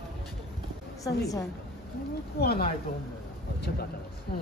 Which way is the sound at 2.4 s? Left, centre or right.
Left.